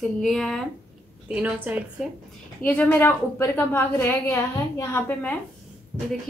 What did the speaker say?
सिल लिया है तीनों साइड से। ये जो मेरा ऊपर का भाग रह गया है यहाँ पे मैं, ये देखिए।